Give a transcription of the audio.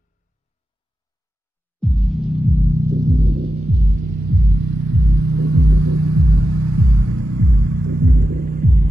(no speech)